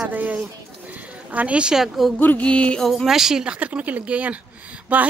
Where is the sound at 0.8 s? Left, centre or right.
Right.